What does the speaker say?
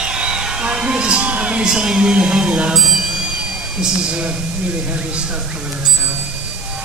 I'm going to play something really heavy now. This is really heavy stuff coming up now.